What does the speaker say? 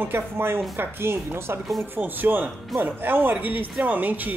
Quer fumar em um Hookah King, não sabe como que funciona. Mano, é um arguile extremamente